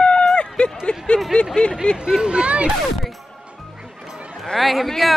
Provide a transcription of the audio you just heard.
All right, here we go.